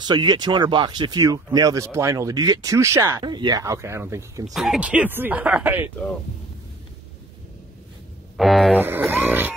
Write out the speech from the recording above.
So you get $200 if you nail this blindfolded. You get 2 shots. Yeah, okay, I don't think you can see. I can't see. All right. So.